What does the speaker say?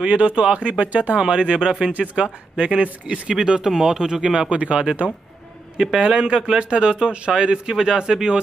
तो ये दोस्तों आखिरी बच्चा था हमारी ज़ेबरा फिंचेस का, लेकिन इसकी भी दोस्तों मौत हो चुकी है। मैं आपको दिखा देता हूँ। ये पहला इनका क्लच था दोस्तों, शायद इसकी वजह से भी हो।